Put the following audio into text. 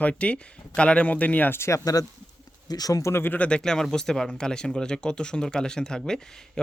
6টি কালারের মধ্যে নিয়ে আসছি। আপনারা সম্পূর্ণ ভিডিওটা দেখলে আমার বুঝতে পারবেন কালেকশনগুলো যে কত সুন্দর কালেকশন থাকবে।